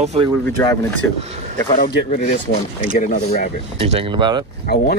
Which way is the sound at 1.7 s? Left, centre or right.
Left.